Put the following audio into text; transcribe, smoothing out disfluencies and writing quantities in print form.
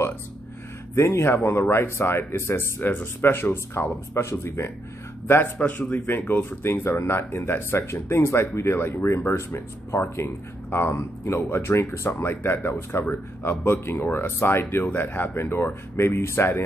Was. Then you have on the right side, it says there's a specials column, specials event. That specials event goes for things that are not in that section. Things like we did, like reimbursements, parking, a drink or something like that that was covered, a booking or a side deal that happened, or maybe you sat in.